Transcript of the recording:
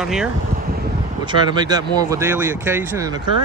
Here. We'll try to make that more of a daily occasion and occurrence.